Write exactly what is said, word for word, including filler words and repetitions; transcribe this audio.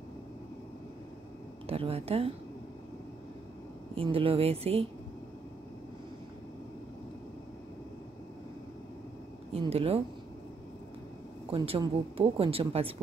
తర్వాత ఇందులో వేసి ఇందులో కొంచెం ఉప్పు, కొంచెం పసుపు.